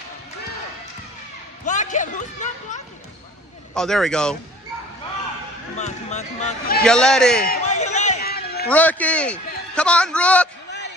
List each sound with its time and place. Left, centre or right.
1.7 s a sound: left
3.7 s a man's voice: centre
5.8 s speech: left
6.8 s a man's voice: centre
7.4 s a sound: left
8.6 s a man's voice: centre